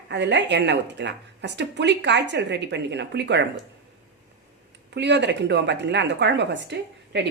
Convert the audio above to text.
அதில் எண்ணெய் ஊற்றிக்கலாம். ஃபஸ்ட்டு புளி காய்ச்சல் ரெடி பண்ணிக்கணும். புளிக்குழம்பு புளியோதரை கிண்டுவோம் பார்த்தீங்களா, அந்த குழம்பை ஃபஸ்ட்டு ரெடி.